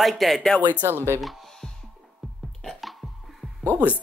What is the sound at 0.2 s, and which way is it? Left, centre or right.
Speech, centre.